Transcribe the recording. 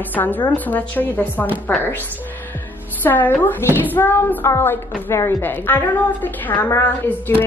Son's room. So let's show you this one first. So these rooms are like very big. I don't know if the camera is doing